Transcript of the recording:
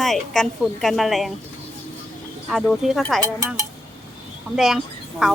กันฝุ่นกันแมลง ดูที่เขาใส่อะไรมั่ง หอมแดงเผา